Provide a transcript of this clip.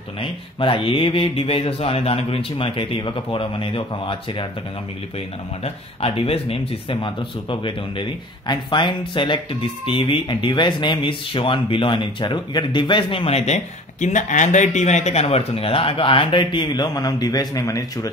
మరి ఆ ఏవి డివైజెస్ అనే దాని గురించి మనకైతే ఇవ్వకపోవడం అనేది ఒక ఆశ్చర్యార్థకంగా మిగిలిపోయింది అనమాట. ఆ డివైస్ నేమ్స్ ఇస్తే మాత్రం సూపర్గా అయితే ఉండేది. And fine select this TV and device name is shown below అని ఇచ్చారు. ఇక్కడ డివైస్ నేమ్ అనేది కింద ఆండ్రాయిడ్ టీవీ అయితే కనబడుతుంది కదా, ఆ ఆండ్రాయిడ్ టీవీలో మనం డివైస్ నేమ్ అనేది చూడొచ్చు.